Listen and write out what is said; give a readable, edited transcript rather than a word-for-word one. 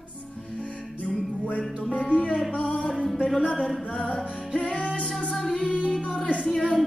De un cuento medieval, pero la verdad, ella ha salido recién.